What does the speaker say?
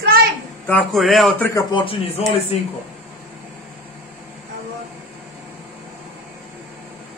Tako je, evo, trka počinje, izvoli, sinko.